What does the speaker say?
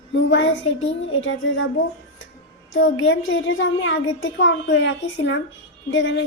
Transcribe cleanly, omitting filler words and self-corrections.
Mobile setting, এটাতে যাব। তো গেমস, এটা তো আমি আগের থেকে অন করে রাখিছিলাম, যেখানে।